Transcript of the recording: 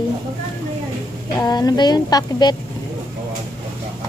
Ano ba yun? Pakbet.